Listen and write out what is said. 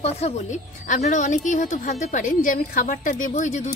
কথা বলি, আপনারা অনেকেই হয়তো ভাবতে পারেন যে আমি খাবারটা দেবো, এই যে দু